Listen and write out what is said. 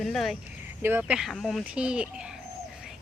เลย เดี๋ยวเราไปหามุมที่